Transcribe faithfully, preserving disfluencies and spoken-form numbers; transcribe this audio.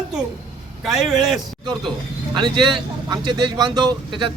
परंतु काही वेळेस करतो आणि जे आमचे देशबांधव त्याच्यात.